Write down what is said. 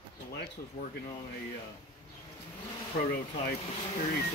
Alexa's working on a prototype of security.